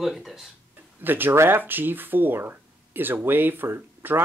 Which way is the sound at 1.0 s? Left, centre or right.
Right.